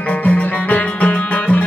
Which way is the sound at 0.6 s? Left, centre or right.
Left.